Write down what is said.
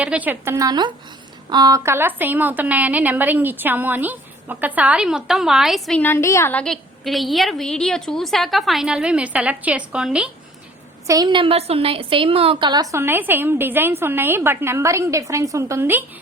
క్లియర్గా చెప్తున్నాను, colours same అవుతున్నాయని నెంబరింగ్ ఇచ్చాము అని. ఒక్కసారి మొత్తం వాయిస్ వినండి, అలాగే క్లియర్ వీడియో చూశాక ఫైనల్వి మీరు సెలెక్ట్ చేసుకోండి. సేమ్ నెంబర్స్ ఉన్నాయి, సేమ్ కలర్స్ ఉన్నాయి, సేమ్ డిజైన్స్ ఉన్నాయి, but numbering difference ఉంటుంది.